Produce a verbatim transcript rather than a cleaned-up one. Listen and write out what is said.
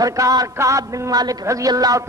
सरकार काब बिन मालिक रजी अल्लाह।